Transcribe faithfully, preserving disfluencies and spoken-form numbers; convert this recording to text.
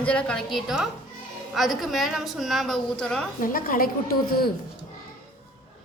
மஞ்சளை கலக்கிட்டோம். அதுக்கு மேலே நம்ம சுண்ணாம்பை ஊற்றுறோம். நல்லா கலக்கி விட்டு ஊற்று.